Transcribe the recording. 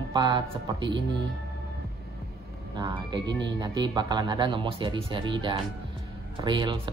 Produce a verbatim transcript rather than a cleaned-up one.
Empat seperti ini. Nah, kayak gini nanti bakalan ada nomor seri-seri dan reel.